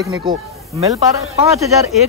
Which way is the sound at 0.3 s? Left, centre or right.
Right.